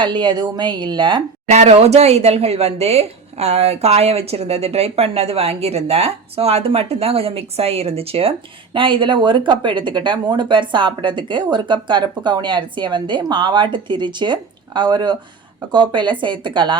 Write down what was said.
அள்ளி எதுவுமே இல்லை. நான் ரோஜா இதழ்கள் வந்து காய வச்சுருந்தது, ட்ரை பண்ணது வாங்கியிருந்தேன். ஸோ அது மட்டும்தான் கொஞ்சம் மிக்ஸ் ஆகி இருந்துச்சு. நான் இதில் 1 கப் எடுத்துக்கிட்டேன். 3 பேர் சாப்பிட்றதுக்கு 1 கப் கருப்பு கவுனி அரிசியை வந்து மாவாட்டு திரித்து ஒரு கோப்பையில் சேர்த்துக்கலாம்.